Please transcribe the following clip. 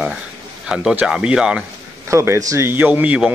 很多假蜜蜡呢，特别是幼蜜蜂。